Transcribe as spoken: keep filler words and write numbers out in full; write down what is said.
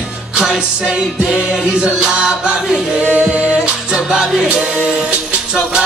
Christ ain't dead, he's alive, bow your head. So bow your head, so bow.